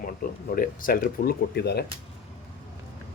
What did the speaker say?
Amount ನೋಡಿ, salary full ಕೊಟ್ಟಿದ್ದಾರೆ.